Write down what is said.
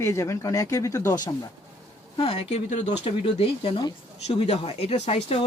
পেয়ে যাবেন, কারণ একের ভিতর 10 আমরা, হ্যাঁ, একের ভিতরে 10টা ভিডিও দেই যেন সুবিধা হয়। এটার সাইজটা।